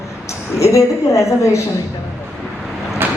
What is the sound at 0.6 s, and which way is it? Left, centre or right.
A woman's voice, left.